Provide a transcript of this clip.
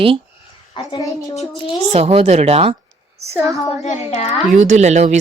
అతన్ని చూచి, సహోదరుడా, సహోదరుడా, యూదులలో.